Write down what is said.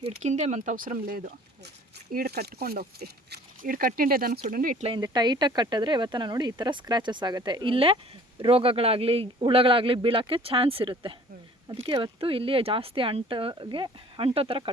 ఈడ కిందేమంత అవసరం లేదు, ఈడ కట్టుಕೊಂಡು ಹೋಗ್ತಿ. ఈడ కట్టిండేదానికి చూడండి, ఇట్లా అయింది. ಟೈಟಾಗಿ ಕಟ್ಟಿದ್ರೆ ಇವತ್ತನ ನೋಡಿ ಈ ಥರ ಸ್ಕ್ರ್ಯಾಚಸ್ ಆಗುತ್ತೆ. ಇಲ್ಲೇ ರೋಗಗಳಾಗಲಿ ಹುಳಗಳಾಗಲಿ ಬೀಳೋಕ್ಕೆ ಚಾನ್ಸ್ ಇರುತ್ತೆ. ಅದಕ್ಕೆ ಇವತ್ತು ಇಲ್ಲಿ ಜಾಸ್ತಿ ಅಂಟೋ ಥರ.